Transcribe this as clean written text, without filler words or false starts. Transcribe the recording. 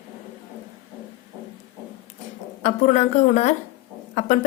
अपूर्णांक होणार. आपण.